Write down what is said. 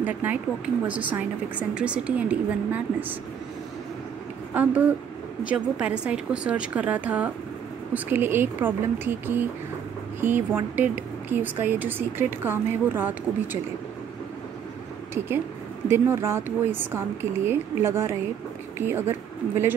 That night walking was a sign of eccentricity and even madness. अब जब वो parasite को सर्च कर रहा था, उसके लिए एक प्रॉब्लम थी कि he wanted कि उसका ये जो सीक्रेट काम है वो रात को भी चले, ठीक है, दिन और रात वो इस काम के लिए लगा रहे, क्योंकि अगर विलेज।